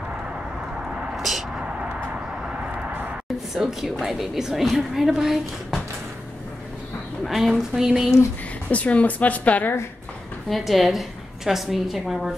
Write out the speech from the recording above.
It's so cute. My baby's learning how to ride a bike. And I am cleaning. This room looks much better than it did. Trust me, take my word.